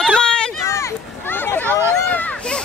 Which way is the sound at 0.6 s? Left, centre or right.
Left.